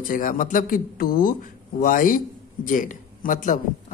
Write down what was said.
बचेगा, मतलब कि 2yz। मतलब।